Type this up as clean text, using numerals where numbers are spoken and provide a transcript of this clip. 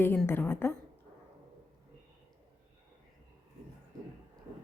వేగిన తర్వాత.